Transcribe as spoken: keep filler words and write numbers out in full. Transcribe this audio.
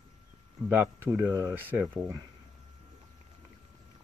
Back to the servo.